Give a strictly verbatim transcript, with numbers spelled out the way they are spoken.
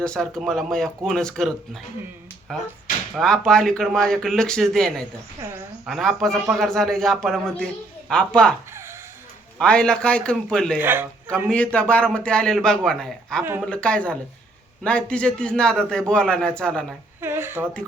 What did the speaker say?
तुझ्यासारखं मला मया कोणच करत नाही. हा, आपा अलीकडे माझ्याकडे लक्षच द्याय नाही तर. आणि आपाचा पगार झाला की आपाला म्हणते, आपा आईला काय कमी पडलं या का? मी तर बारामती आलेलं भगवान आहे. आपा म्हणलं काय झालं? नाही, तिच्या तीच नादात आहे, बोला नाही चाला नाही. तेव्हा ती.